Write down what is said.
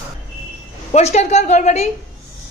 পরিষ্কার কর ঘর বাড়ি।